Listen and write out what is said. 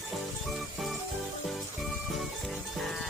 ค่ะ